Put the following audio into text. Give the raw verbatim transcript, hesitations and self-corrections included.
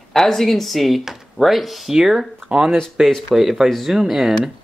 As you can see, right here on this base plate, if I zoom in,